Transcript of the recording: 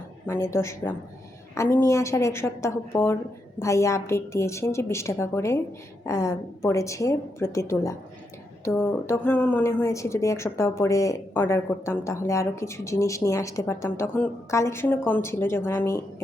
মানে 10 গ্রাম। আমি নিয়ে আসার এক সপ্তাহ পর ভাইয়া আপডেট দিয়েছেন যে 20 টাকা করে পড়েছে প্রতি তোলা। তো তখন আমার মনে হয়েছে যদি এক সপ্তাহ পরে অর্ডার করতাম তাহলে আরও কিছু জিনিস নিয়ে আসতে পারতাম। তখন কালেকশনও কম ছিল যখন আমি।